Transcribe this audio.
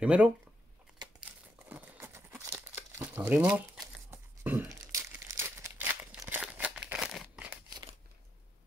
Primero, abrimos.